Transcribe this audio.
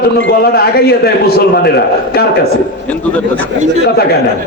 জন্য গলাটা আগাইয়া দেয় মুসলমানেরা কার কাছে? কথা কেন?